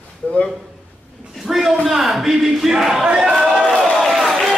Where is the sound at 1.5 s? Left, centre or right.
Centre.